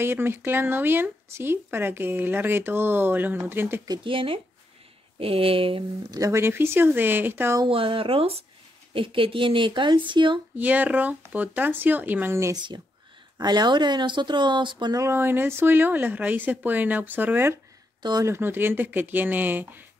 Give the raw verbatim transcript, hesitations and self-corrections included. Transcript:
Ir mezclando bien, ¿sí? Para que largue todos los nutrientes que tiene. Eh, los beneficios de esta agua de arroz es que tiene calcio, hierro, potasio y magnesio. A la hora de nosotros ponerlo en el suelo, las raíces pueden absorber todos los nutrientes que tiene.